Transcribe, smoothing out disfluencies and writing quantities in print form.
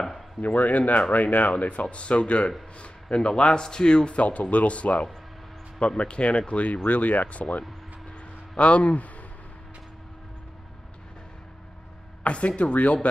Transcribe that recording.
You know, we're in that right now, and they felt so good. And the last two felt a little slow, but mechanically really excellent. I think the real